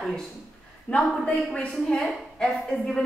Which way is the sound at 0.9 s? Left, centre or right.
Left.